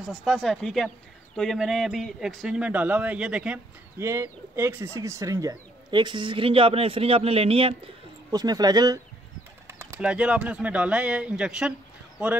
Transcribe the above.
सस्ता सा है, ठीक है। तो ये मैंने अभी एक सिरिंज में डाला हुआ है, ये देखें, ये 1 सीसी की सिरिंज है। 1 सीसी की सिरिंज आपने लेनी है, उसमें फ्लैजल आपने उसमें डालना है, ये इंजेक्शन। और।